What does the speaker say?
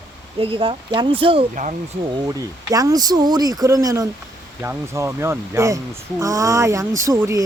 여기가 양수오리. 양수오리 그러면은 양서면 예. 양수. 아, 양수오리.